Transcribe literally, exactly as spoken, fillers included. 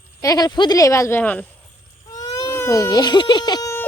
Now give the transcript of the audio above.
এটা খালি ফুদলেই বাজবে এখন। ওই যে।